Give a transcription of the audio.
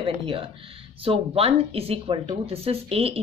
Here. So 1 is equal to, this is A.